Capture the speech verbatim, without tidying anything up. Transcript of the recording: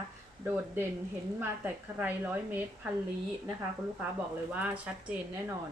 โดดเด่นเห็นมาแต่ไกลร้อยเมตรพันลี้นะคะ คุณลูกค้าบอกเลยว่าชัดเจนแน่นอน